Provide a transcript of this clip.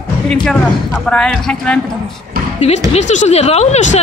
Byrjum fjórða, þá bara hættum við að einbeita okkur. Þið virtust svolítið ráðlaus.